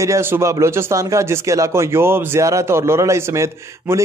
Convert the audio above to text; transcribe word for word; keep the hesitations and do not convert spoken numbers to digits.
Area सूबा बलोचिस्तान का, जिसके इलाकों योब, ज़ियारत और लोरालाई समेत मुल्क।